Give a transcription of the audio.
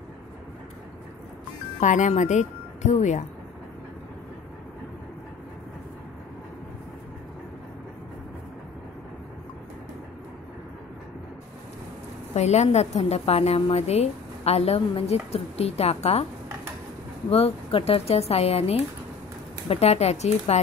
पाण्यामध्ये ठेवूया. पहिल्यांदा थंड पाण्यामध्ये आलं म्हणजे त्रुटी टाका व कटरच्या साहाय्याने बटाट्याची.